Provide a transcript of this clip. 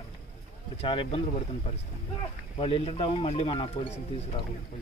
ఇప్పుడు చాలా ఇబ్బందులు పడుతున్న పరిస్థితి అండి. వాళ్ళు వెళ్ళటం మళ్ళీ మన పోలీసులు తీసుకురావడం.